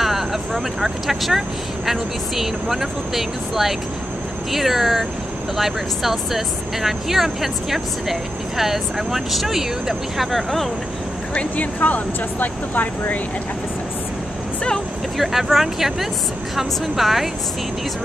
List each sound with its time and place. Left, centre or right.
0.0 s vehicle: centre
1.9 s speech: centre
11.3 s speech: left
15.1 s speech: centre